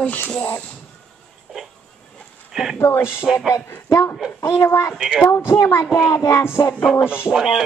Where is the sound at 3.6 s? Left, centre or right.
Left.